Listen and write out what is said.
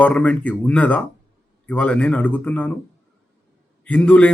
గవర్నమెంట్కి ఉన్నదా? ఇవాళ నేను అడుగుతున్నాను. హిందువులు.